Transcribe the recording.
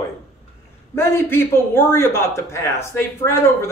Many people worry about the past. They fret over